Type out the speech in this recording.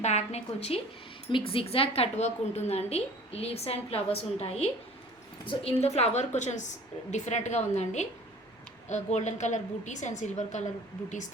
Back neck వచ్చి మీకు zigzag cut work ఉంటుందండి. Leaves and flowers ఉంటాయి. సో ఇందులో ఫ్లవర్ కొంచెం డిఫరెంట్గా ఉందండి. Golden colour booties and silver colour booties.